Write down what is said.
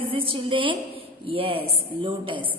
Is this, children? Yes, lotus.